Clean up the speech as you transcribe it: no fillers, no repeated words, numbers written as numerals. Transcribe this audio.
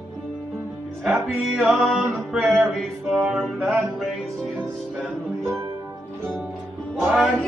He's happy on the prairie farm that raised his family. Why